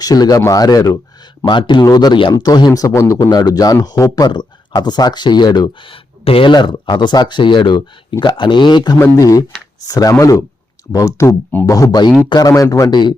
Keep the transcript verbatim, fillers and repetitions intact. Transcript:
సాక్షులుగా మారారు. Martin Luther ఎంతో హింస పొందుకున్నాడు. జాన్ హోపర్ హతసాక్షి అయ్యాడు. టేలర్ హతసాక్షి అయ్యాడు. ఇంకా అనేక మంది శ్రమలు, బహు బహు భయంకరమైనటువంటి.